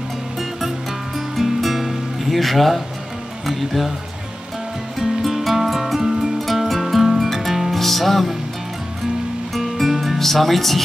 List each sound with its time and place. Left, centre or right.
1.1 s music: centre
3.4 s speech: centre
4.9 s music: centre
7.7 s music: centre
9.5 s music: centre